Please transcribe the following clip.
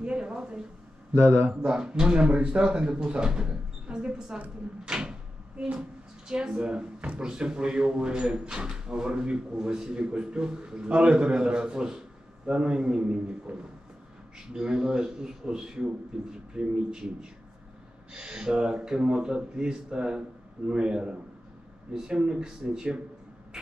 Ieri, alaltăieri. Da, da. Da, nu ne-am înregistrat, am depus actele. Ați depus actele. Bine, succes! Da. Pur și simplu eu am vorbit cu Vasile Costiuc și Alături a spus, dar nu e nimeni acolo. Și dumnealui a spus că o să fiu printre primii 5. Dar când m-a dat lista, nu eram. Înseamnă că să încep.